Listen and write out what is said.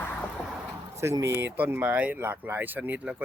ซึ่งมีต้นไม้หลากหลายชนิดแล้วก็